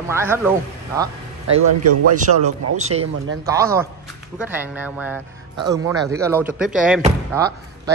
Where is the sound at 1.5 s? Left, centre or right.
Right.